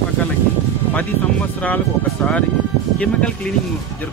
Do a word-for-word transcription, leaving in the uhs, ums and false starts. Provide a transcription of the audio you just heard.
పక్కలకి పది సంవత్సరాలకు ఒకసారి కెమికల్ క్లీనింగ్ జరుగుతుంది.